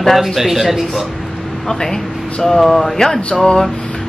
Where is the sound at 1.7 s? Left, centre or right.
Centre.